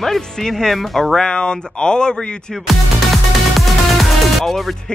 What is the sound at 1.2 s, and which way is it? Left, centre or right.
Speech, centre.